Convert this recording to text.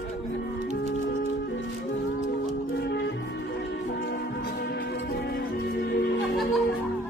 (no speech)